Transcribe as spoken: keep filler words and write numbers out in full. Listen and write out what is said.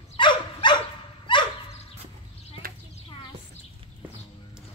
Passed.